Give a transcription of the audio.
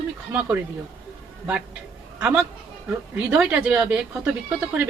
তুমি ক্ষমা করে দিও, বাট আমার হৃদয়টা যেভাবে ক্ষত বিক্ষত করে।